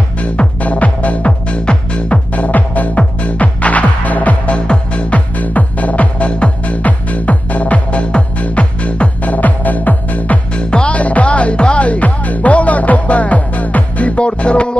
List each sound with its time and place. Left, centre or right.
0.2 s music: left
1.6 s music: left
2.3 s music: left
3.0 s music: left
4.6 s music: left
5.1 s music: left
9.2 s music: left
10.5 s music: left
10.9 s music: left